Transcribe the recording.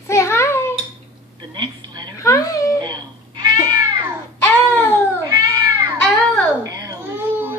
Say hi. The next letter Hi. is L. L. L. L is for